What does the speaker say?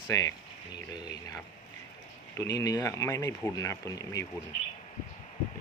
แทรกนี่เลยนะครับ ตัวนี้เนื้อไม่พรุนนะครับ ตัวนี้ไม่พรุน